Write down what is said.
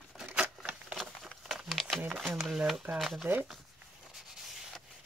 I just made an envelope out of it.